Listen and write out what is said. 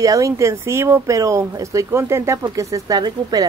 Cuidado intensivo, pero estoy contenta porque se está recuperando.